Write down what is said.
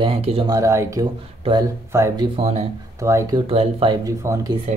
हैं कि जो हमारा iQOO 12 5G phone है, तो iQOO 12 5G phone की।